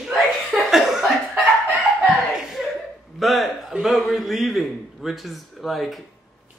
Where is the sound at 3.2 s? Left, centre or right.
Centre.